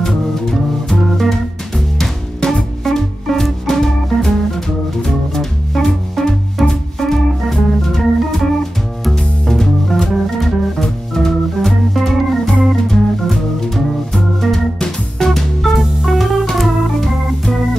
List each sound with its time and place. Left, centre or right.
0.0 s music: centre
2.8 s music: centre
6.7 s organ: centre
9.1 s music: centre
10.8 s organ: centre
14.8 s music: centre
15.3 s music: centre
16.5 s organ: centre